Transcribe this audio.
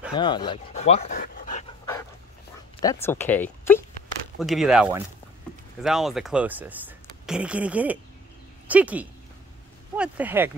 No, like, walk. That's okay. We'll give you that one, because that one was the closest. Get it, get it, get it. Cheeky. What the heck?